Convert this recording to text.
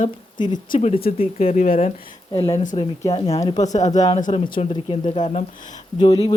തിരിച്ച് പിടിച്ച് കയറി വരാൻ എല്ലാവരും ശ്രമിക്കുക. ഞാനിപ്പോൾ അതാണ് ശ്രമിച്ചുകൊണ്ടിരിക്കുന്നത്. കാരണം ജോലി.